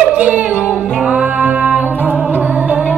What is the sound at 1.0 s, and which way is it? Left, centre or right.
Music, right.